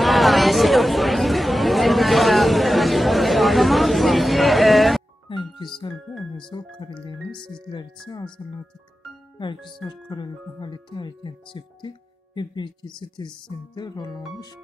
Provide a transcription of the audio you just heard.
En güzel ve en özel karelerini sizler için hazırladık. Bergüzar Korel ve Halit Ergenç çifti Binbir Gece dizisinde rol almış.